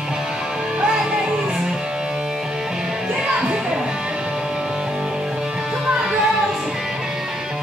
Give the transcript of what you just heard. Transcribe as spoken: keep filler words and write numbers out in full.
All right, ladies, get up here. Come on, girls.